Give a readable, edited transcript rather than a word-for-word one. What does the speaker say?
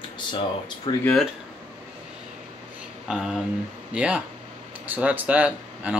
So it's pretty good. Yeah, so that's that. And